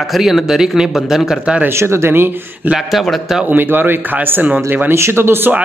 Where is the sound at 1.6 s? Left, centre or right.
Right.